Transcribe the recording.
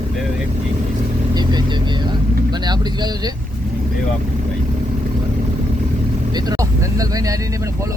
બે એક જગ્યાએ. એક જ જગ્યાએ. હા, બંને આપણી જ ગાયો છે? બે આપણી ભાઈ. મિત્રો, નંદલાલભાઈની આઈડીને પણ ફોલો.